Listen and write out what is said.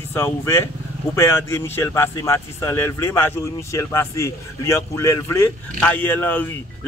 Matisan ouvè, ou pè André Michel pase Matisan lè l vle, Marjorie Michel pase Lyankou lè l vle, Ariel Henry.